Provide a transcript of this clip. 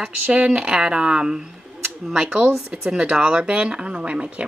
Section at Michael's. It's in the dollar bin. I don't know why my camera.